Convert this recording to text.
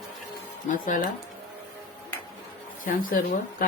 मसाला छान सर्व.